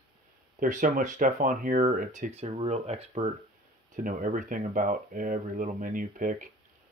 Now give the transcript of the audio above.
There's so much stuff on here, it takes a real expert to know everything about every little menu pick.